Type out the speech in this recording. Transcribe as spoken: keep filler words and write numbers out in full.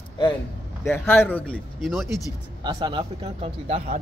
And the hieroglyph, you know, Egypt as an African country that had.